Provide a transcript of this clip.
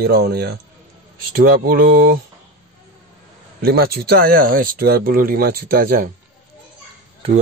Piro ya? 25 juta ya, wis 25 juta aja.